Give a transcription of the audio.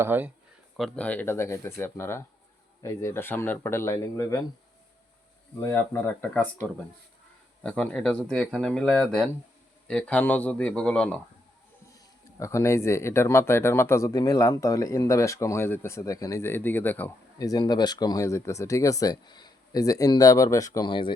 হয় করতে হয় এটা দেখাইতেছি আপনারা। এই যে এটা সামনের পাটের লাইনিং লইবেন, লইয়া আপনারা একটা কাজ করবেন। এখন এটা যদি এখানে মিলাইয়া দেন, এখানেও যদি বগলানো, এখন এই যে এটার মাথা যদি মিলান তাহলে ইন্দা বেশ কম হয়ে যেতেছে। দেখেন এই যে এদিকে দেখাও, এই যে ইন্দা বেশ কম হয়ে যেতেছে, ঠিক আছে। এই যে ইন্দা আবার বেশ কম হয়ে যায়।